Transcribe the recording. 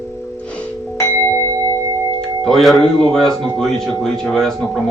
То Ярило весну кличе, кличе весну.